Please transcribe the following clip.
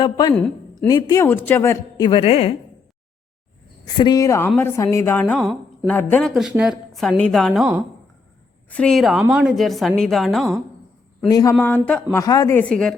அப்பன் நித்திய உற்சவர் இவர். ஸ்ரீராமர் சன்னிதானம், நர்தன கிருஷ்ணர் சன்னிதானம், ஸ்ரீ ராமானுஜர் சன்னிதானம், நிகமாந்த மகாதேசிகர்.